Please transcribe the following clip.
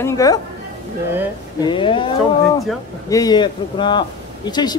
아닌가요? 예. 예. 좀 됐죠? 예, 그렇구나.